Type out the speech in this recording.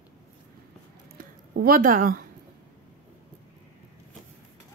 وضع.